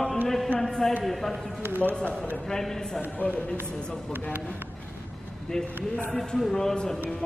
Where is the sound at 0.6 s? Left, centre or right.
Centre.